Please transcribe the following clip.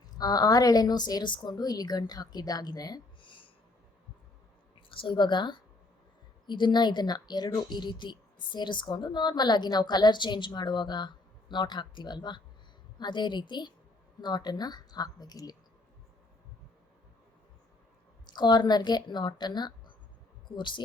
ಆ ಆರು ಎಳೆನೂ ಸೇರಿಸ್ಕೊಂಡು ಇಲ್ಲಿ ಗಂಟು ಹಾಕಿದ್ದಾಗಿದೆ. ಸೊ ಇವಾಗ ಇದನ್ನು ಎರಡು ಈ ರೀತಿ ಸೇರಿಸ್ಕೊಂಡು ನಾರ್ಮಲಾಗಿ ನಾವು ಕಲರ್ ಚೇಂಜ್ ಮಾಡುವಾಗ ನಾಟ್ ಹಾಕ್ತೀವಲ್ವ, ಅದೇ ರೀತಿ ನಾಟನ್ನು ಹಾಕಬೇಕಿಲ್ಲಿ. ಕಾರ್ನರ್ಗೆ ನಾಟನ್ನು ಕೂರಿಸಿ.